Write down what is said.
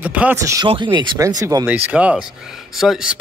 The parts are shockingly expensive on these cars. So